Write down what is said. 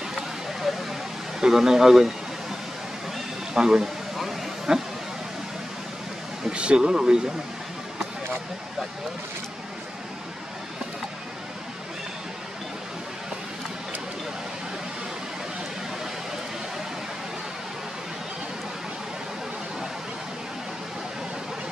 គឺកូននេះឲ្យវិញឲ្យវិញហ៎ខ្ជិលវាចឹង។